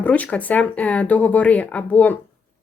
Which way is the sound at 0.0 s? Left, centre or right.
Centre.